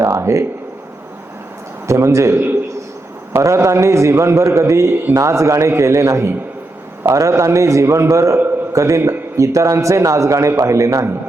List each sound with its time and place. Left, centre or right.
0.0 s a sound: right
1.9 s a man's voice: right
2.3 s a man's voice: right
3.3 s a man's voice: right